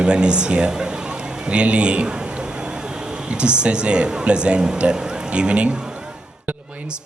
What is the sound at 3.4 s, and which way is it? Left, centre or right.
Speech, right.